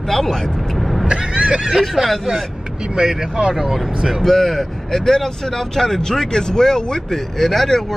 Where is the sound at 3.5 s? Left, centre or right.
Centre.